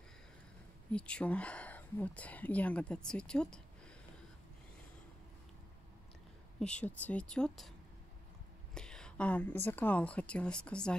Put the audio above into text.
Ничего. Вот ягода цветет. Еще цветет. А, за каал хотела сказать.